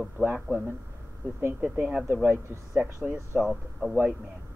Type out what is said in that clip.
Of black women who think that they have the right to sexually assault a white man.